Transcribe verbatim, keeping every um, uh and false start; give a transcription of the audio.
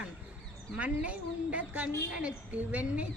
மண்ணை உண்ட கண்ணனுக்கு வெண்ணெய்.